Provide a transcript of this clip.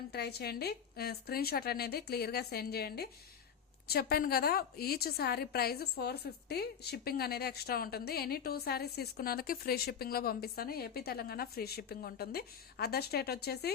Try చేయండి. Screen shot అనేది క్లియర్గా సెండ్ చేయండి. చెప్పాను కదా, each sari price 450, shipping అనేది ఎక్స్ట్రా ఉంటుంది. ఎనీ టూ శారీస్ తీసుకున్న వాళ్ళకి ఫ్రీ షిప్పింగ్లో పంపిస్తాను. AP, Telangana free shipping ఉంటుంది. అదర్ స్టేట్ వచ్చేసి.